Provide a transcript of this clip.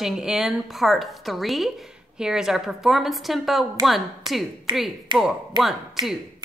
In part 3, here is our performance tempo. 1, 2, 3, 4, 1, 2,